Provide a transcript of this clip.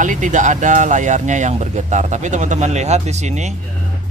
Tidak ada layarnya yang bergetar. Tapi teman-teman lihat di sini.